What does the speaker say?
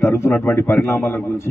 జరుగుతున్నటువంటి పరిణామాల గురించి.